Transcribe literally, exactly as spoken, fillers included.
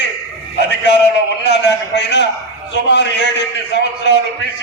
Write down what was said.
అధికారంలో ఉన్నా లేకపోయినా సుమారు ఏడెనిమిది సంవత్సరాలు. పీసీ.